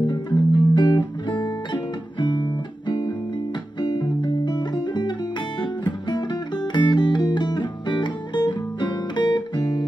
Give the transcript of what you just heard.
(no speech)